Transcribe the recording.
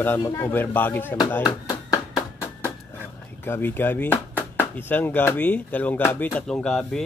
Para mag-over baggage naman tayo. Gabi-gabi. Isang gabi, dalawang gabi, tatlong gabi.